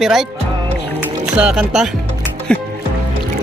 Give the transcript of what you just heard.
Copyright sa kanta.